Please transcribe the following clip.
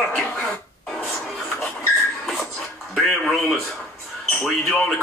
It. Bedroom is where you do all the